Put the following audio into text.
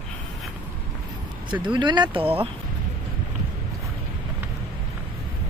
Sa dulo na to.